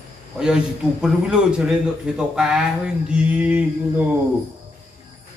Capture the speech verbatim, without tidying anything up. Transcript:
Kaya YouTuber kuwi lho, jare entuk duit akeh kuwi ndi iki lho.